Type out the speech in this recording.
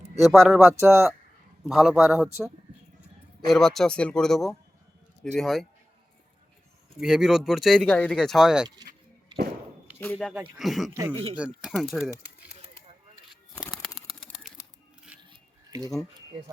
এ পায়রার বাচ্চা ভালো পায়রা হচ্ছে, এর বাচ্চাও সেল করে দেবো যদি হয়। হেভি রোদ পড়ছে, এইদিকে আয়, এইদিকে ছাওয়ায় আয়। ছেড়ে দেখা। ছেড়ে দে। দেখুন।